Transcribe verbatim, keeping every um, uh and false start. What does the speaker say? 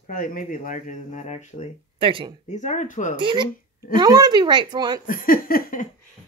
Probably maybe larger than that, actually. thirteen. These are a twelve. Damn it. I want to be right for once.